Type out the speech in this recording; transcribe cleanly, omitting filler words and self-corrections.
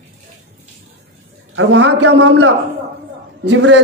और वहाँ क्या मामला? जिब्राइल।